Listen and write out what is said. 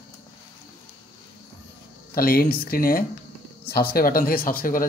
তাহলে এন্ড স্ক্রিনে subscribe button থেকে সাবস্ক্রাইব করা।